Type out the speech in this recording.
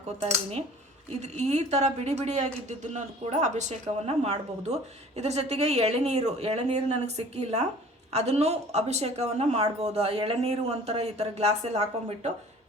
ಮಾಡ್ಕೋತಾ ಇದ್ದೀನಿ. ಇದು ಈ ಥರ ಬಿಡಿ ಬಿಡಿಯಾಗಿದ್ದಿದ್ದನ್ನು ಕೂಡ ಅಭಿಷೇಕವನ್ನು ಮಾಡಬಹುದು. ಇದ್ರ ಜೊತೆಗೆ ಎಳೆನೀರು ನನಗೆ ಸಿಕ್ಕಿಲ್ಲ, ಅದನ್ನು ಅಭಿಷೇಕವನ್ನು ಮಾಡ್ಬೋದು. ಎಳೆನೀರು ಒಂಥರ ಈ ಥರ ಗ್ಲಾಸಲ್ಲಿ ಹಾಕೊಂಡ್ಬಿಟ್ಟು.